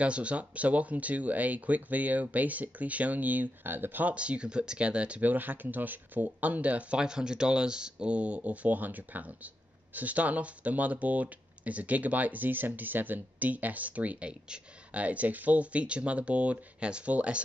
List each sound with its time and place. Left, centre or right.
0.0 s speech: right
4.1 s speech: right
5.2 s speech: right
7.0 s speech: centre